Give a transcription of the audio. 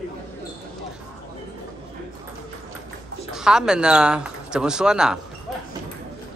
他们呢，怎么说呢？